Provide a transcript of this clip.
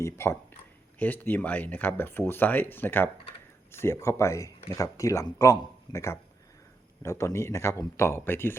พอร์ต HDMI นะครับแบบ full size นะครับ เสียบเข้าไปนะครับที่หลังกล้องนะครับ แล้วตอนนี้นะครับผมต่อไปที่